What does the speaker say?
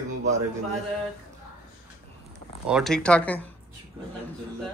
मुबारक है। और ठीक ठाक हैं?